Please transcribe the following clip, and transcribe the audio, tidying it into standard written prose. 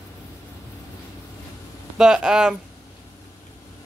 But,